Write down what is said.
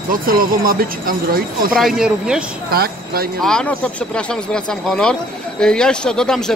Docelowo ma być Android 8. W Prime również? Tak, w Prime. A no to przepraszam, zwracam honor. Ja jeszcze dodam, że